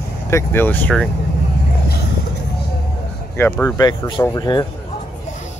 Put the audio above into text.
Piccadilly Street. You got Brewbakers over here.